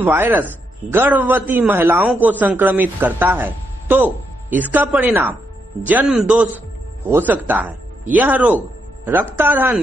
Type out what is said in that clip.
Virus गर्भवती महिलाओं को संक्रमित करता है तो इसका परिणाम जन्म दोष हो सकता है। यह रोग रक्ताधान।